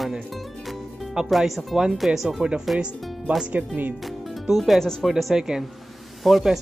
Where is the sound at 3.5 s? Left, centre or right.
Right.